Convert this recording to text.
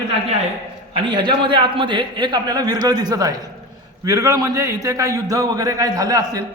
टाकी आहे आणि ह्याच्यामध्ये आतमध्ये एक आपल्याला विरगळ दिसत आहे. विरगळ म्हणजे इथे काय युद्ध वगैरे काय झाले असेल.